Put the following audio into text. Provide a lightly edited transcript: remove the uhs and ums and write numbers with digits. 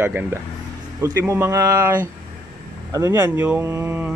Gaganda. Ultimo mga ano niyan, yung